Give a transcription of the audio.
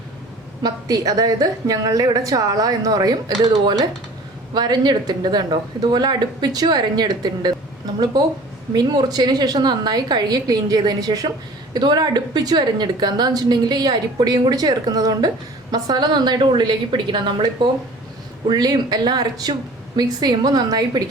മത്തി, അതായത് ഞങ്ങളുടെ ഇവിടെ ചാള എന്ന് പറയും. ഇത് ഇതുപോലെ വരഞ്ഞെടുത്തിട്ടുണ്ട്. കണ്ടോ, ഇതുപോലെ അടുപ്പിച്ച് വരഞ്ഞെടുത്തിട്ടുണ്ട്. നമ്മളിപ്പോൾ മീൻ മുറിച്ചതിന് ശേഷം നന്നായി കഴുകി ക്ലീൻ ചെയ്തതിന് ശേഷം ഇതുപോലെ അടുപ്പിച്ച് വരഞ്ഞെടുക്കുക. എന്താണെന്ന് വെച്ചിട്ടുണ്ടെങ്കിൽ ഈ അരിപ്പൊടിയും കൂടി ചേർക്കുന്നത് കൊണ്ട് മസാല നന്നായിട്ട് ഉള്ളിലേക്ക് പിടിക്കണം. നമ്മളിപ്പോൾ ഉള്ളിയും എല്ലാം അരച്ച് മിക്സ് ചെയ്യുമ്പോൾ നന്നായി പിടിക്കും.